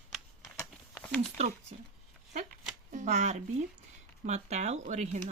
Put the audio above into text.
Інструкція. Так? Барбі, Маттел, оригінал.